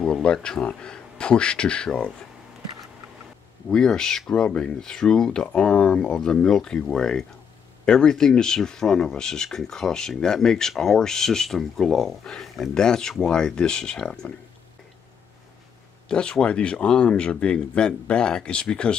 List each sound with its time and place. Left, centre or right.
0.0 s speech: centre
3.7 s speech: centre
16.1 s speech: centre